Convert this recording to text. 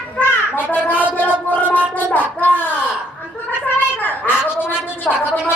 नाहीतर गावात गेला पोरं मारतील धक्का. आणि तू कसा नाही का? अगं तो मारते धक्का पण.